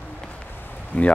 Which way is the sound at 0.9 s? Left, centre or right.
Left.